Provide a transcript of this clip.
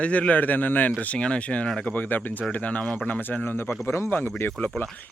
Serial அடுத்து என்னென்ன இன்ட்ரெஸ்டிங்கான விஷயம் நடக்க போகுது அப்படின்னு சொல்லிட்டு தான் நாம இப்போ நம்ம சேனல் வந்து பார்க்க போகிறோம். வாங்க வீடியோக்குள்ளே போகலாம்.